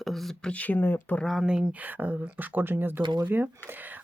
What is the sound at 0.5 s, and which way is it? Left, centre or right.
Speech, left.